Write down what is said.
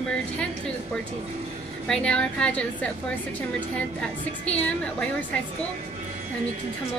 10th through the 14th. Right now our pageant is set for September 10th at 6 p.m. at Whitehorse High School. You can come